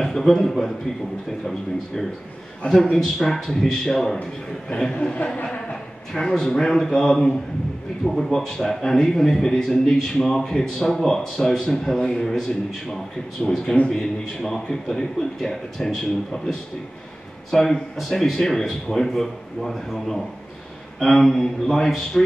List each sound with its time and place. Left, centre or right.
0.0 s a man's voice: centre
2.7 s a man's voice: centre
4.9 s speech: left
6.1 s a man's voice: centre